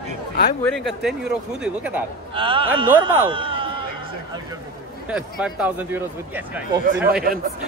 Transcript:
I'm wearing a 10 euro hoodie. Look at that. I'm normal. 5,000 euros with phones in my hands.